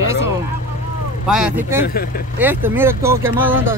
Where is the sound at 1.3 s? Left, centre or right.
Centre.